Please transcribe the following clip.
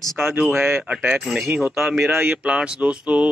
का जो है अटैक नहीं होता। मेरा ये प्लांट्स दोस्तों